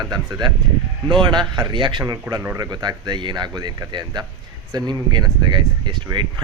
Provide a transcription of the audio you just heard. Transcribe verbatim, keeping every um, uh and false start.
ಅಂತ ಅನ್ಸುತ್ತೆ. ನೋಡೋಣ, ಆ ರಿಯಾಕ್ಷನ್ಗಳು ಕೂಡ ನೋಡ್ರೆ ಗೊತ್ತಾಗ್ತದೆ ಏನಾಗ್ಬೋದು, ಏನು ಕತೆ ಅಂತ. ಸೊ ನಿಮ್ಗೆ ಏನಿಸುತ್ತೆ ಗೈಸ್? ಎಷ್ಟು ವೆಯ್ಟ್?